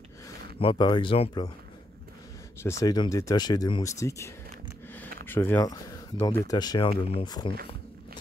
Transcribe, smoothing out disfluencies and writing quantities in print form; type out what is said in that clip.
Moi par exemple, j'essaye de me détacher des moustiques. Je viens d'en détacher un de mon front.